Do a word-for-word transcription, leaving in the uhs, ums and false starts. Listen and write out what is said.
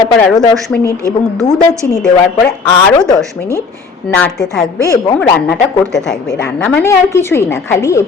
পর আরও দশ মিনিট এবং দুধ আর চিনি দেওয়ার পরে আরও দশ মিনিট নাড়তে থাকবে এবং রান্নাটা করতে থাকবে। রান্না মানে আর কিছুই না, খালি।